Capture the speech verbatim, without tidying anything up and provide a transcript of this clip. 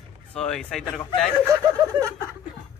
Soy Saiter Cosplay.